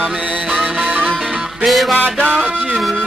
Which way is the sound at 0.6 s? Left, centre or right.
Right.